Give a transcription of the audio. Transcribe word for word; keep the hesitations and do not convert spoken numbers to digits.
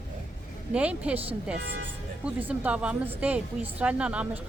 Neyin peşindəsiniz? Bu bizim davamız değil. Bu İsrail'le Amerika.